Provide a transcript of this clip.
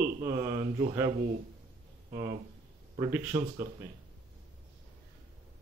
जो है वो प्रेडिक्शंस करते हैं।